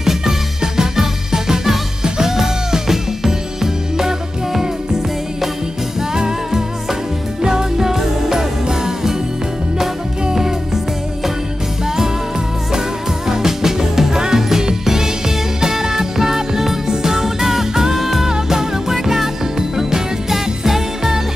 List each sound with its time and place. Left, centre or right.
0.0 s music: centre
10.3 s music: centre
13.3 s music: centre